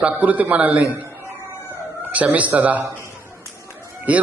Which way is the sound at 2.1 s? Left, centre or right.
Right.